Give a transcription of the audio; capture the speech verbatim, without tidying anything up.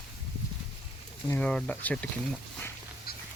నిలబడ్డ చెట్టు కింద.